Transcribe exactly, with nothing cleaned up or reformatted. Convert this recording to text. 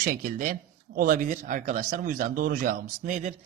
Şekilde olabilir arkadaşlar. Bu yüzden doğru cevabımız nedir?